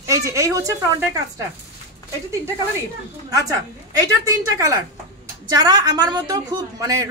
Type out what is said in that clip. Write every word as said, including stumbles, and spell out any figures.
এই যে এই হচ্ছে ফ্রন্টের কাজটা। এটা তিনটা কালারই। আচ্ছা, এইটার তিনটা কালার। যারা আমার মতো খুব মানে।